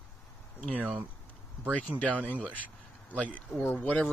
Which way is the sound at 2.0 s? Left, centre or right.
Left.